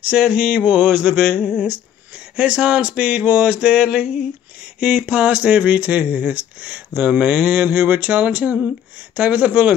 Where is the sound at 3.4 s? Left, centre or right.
Centre.